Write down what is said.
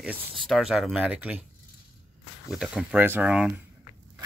It starts automatically with the compressor on.